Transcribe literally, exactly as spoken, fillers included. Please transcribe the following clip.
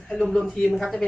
รวมรวมทีมนะครับจะเป็น